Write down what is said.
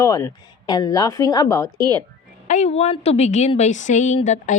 And laughing about it. I want to begin by saying that I